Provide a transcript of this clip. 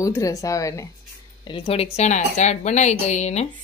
ઉધરસ આવે ને એટલે થોડીક ચણા ચાટ બનાવી દઈએ એને.